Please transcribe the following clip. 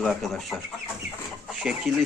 Arkadaşlar. Şekili.